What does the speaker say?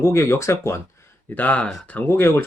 당고개역 역세권이다. 당고개역을.